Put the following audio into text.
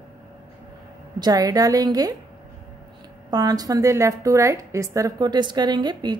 जाए डालेंगे, 5 फंदे left to right इस तरफ को ट्विस्ट करेंगे।